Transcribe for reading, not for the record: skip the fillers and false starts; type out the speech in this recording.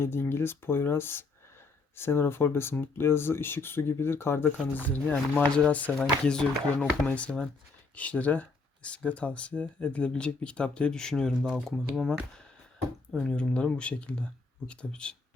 İngiliz, Poyraz, Senora Forbes'in Mutlu Yazı, Işık Su Gibidir, Karda Kan İzlerini. Yani macera seven, gezi öykülerini okumayı seven kişilere kesinlikle tavsiye edilebilecek bir kitap diye düşünüyorum. Daha okumadım ama ön yorumlarım bu şekilde bu kitap için.